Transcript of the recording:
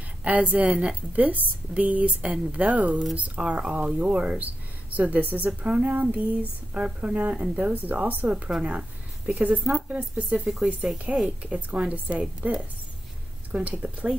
As in this, these, and those are all yours. So this is a pronoun, these are a pronoun, and those is also a pronoun. Because it's not going to specifically say cake, it's going to say this. It's going to take the place.